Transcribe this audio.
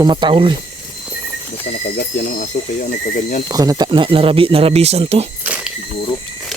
Tumatahol. Basta nakagat yan ng aso kaya nagkaganyan. Baka narabisan to. Siguro.